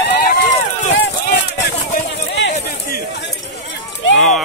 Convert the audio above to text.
Ah,